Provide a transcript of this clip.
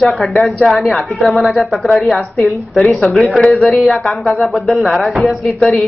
खड्ड्यांच्या आणि अतिक्रमणाच्या तक्रारी असतील तरी सगळीकडे जरी या कामकाजाबद्दल नाराजी असली तरी.